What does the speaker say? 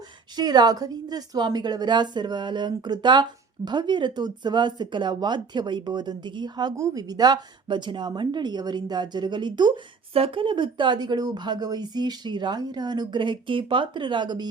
ಶ್ರೀ ರಾಘವೇಂದ್ರ ಸ್ವಾಮಿಗಳವರ ಸರ್ವಾಲಂಕೃತ ಭವ್ಯ ರಥೋತ್ಸವ ಸಕಲ ವಾದ್ಯ ವೈಭವದೊಂದಿಗೆ ಹಾಗೂ ವಿವಿಧ ಭಜನಾ ಮಂಡಳಿಯವರಿಂದ ಜರುಗಲಿದ್ದು, ಸಕಲ ಭಕ್ತಾದಿಗಳು ಭಾಗವಹಿಸಿ ಶ್ರೀರಾಯರ ಅನುಗ್ರಹಕ್ಕೆ ಪಾತ್ರರಾಗಬೇಕು.